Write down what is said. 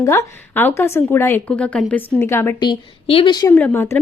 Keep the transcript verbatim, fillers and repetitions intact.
అవకాశం కూడా ఎక్కువగా కనిపిస్తుంది. కాబట్టి ఈ విషయంలో మాత్రం.